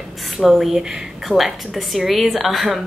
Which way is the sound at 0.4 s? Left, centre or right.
Centre.